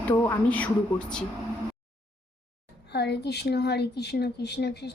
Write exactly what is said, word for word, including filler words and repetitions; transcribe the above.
তো আমি শুরু করছি। হরে কৃষ্ণ হরে কৃষ্ণ কৃষ্ণ কৃষ্ণ।